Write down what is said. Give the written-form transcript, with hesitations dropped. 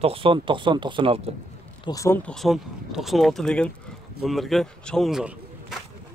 90 90 96. 90 90 96 деген номерге чалыңыздар.